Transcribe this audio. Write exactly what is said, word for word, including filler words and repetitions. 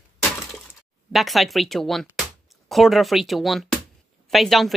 Backside three, two, one. Quarter three, two, one. Face down three.